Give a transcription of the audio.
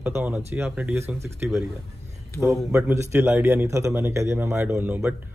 पता होना चाहिए आपने DS-160 भरी है। तो बट मुझे स्टिल आइडिया नहीं था, तो मैंने कह दिया ma'am I don't know, but.